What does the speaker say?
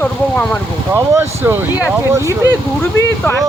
তোর বউ আমার বউ। অবশ্যই। কি আছে, নিবি ঘুরবি তো আর।